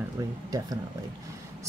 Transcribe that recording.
Definitely.